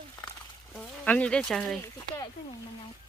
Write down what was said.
อันนี้ได้จ้ะเฮ้ย สิแกะขึ้นนี่มันยัง